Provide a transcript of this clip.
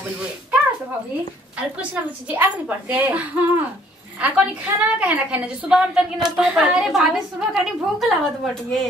का हो भाभी? अरे कुछ ना बुची जी, आग नहीं पढ़ के। हां। आ कनी खाना काहे ना खाना जी? सुबह हम तनकी नाश्ता कर। अरे भाभी, सुबह खानी भूख लागत बटुए।